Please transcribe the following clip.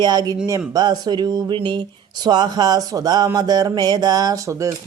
യാഗിന്യംബ സ്വരൂപിണി സ്വാഹ സ്വദാ മദർമേധാ.